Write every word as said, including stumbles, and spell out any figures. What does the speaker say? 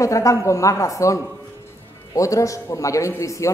Lo tratan con más razón, otros con mayor intuición.